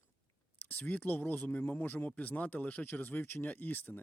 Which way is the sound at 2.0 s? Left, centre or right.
Left.